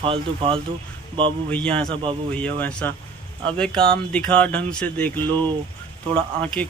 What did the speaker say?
फालतू फालतू, बाबू भैया ऐसा, बाबू भैया वैसा। अबे काम दिखा, ढंग से देख लो, थोड़ा आंखें।